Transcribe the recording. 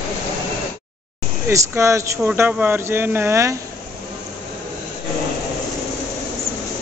इसका छोटा वर्जन है।